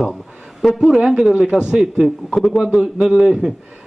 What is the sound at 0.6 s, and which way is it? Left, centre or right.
A man's voice, centre.